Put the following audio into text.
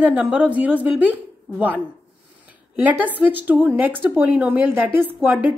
The number of zeros will be 1. Let us switch to next polynomial, that is quadratic.